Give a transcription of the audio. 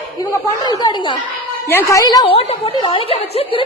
இவங்க பண்ற இதை எடுங்க. என் கையில ஓட்ட போட்டு அழுக வச்சு.